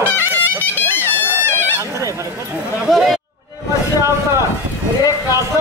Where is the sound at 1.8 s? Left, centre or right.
Right.